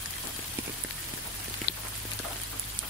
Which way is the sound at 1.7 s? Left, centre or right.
Left.